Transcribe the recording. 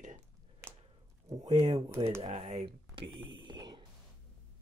Where would I be?